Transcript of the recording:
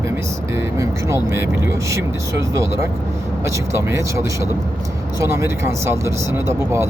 Etmemiz mümkün olmayabiliyor. Şimdi sözlü olarak açıklamaya çalışalım. Son Amerikan saldırısını da bu bağlamda.